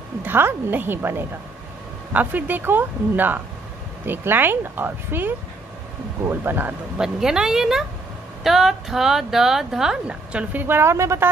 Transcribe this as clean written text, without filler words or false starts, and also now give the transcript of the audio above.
ध नहीं बनेगा। और फिर देखो ना, तो एक लाइन और फिर गोल बना दो, बन गया ना ये ना, त थ द ध न। चलो फिर एक बार और मैं बता।